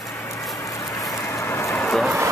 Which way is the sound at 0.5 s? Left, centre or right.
Left.